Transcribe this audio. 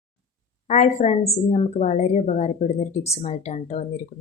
Hi friends, ഇന്ന് നമുക്ക് വളരെ ഉപകാരപ്പെടുന്ന ഒരു ടിപ്സുമായിട്ടാണ് കേട്ടോ വന്നിരിക്കുന്നത്.